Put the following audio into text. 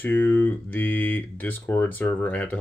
To the Discord server. I have to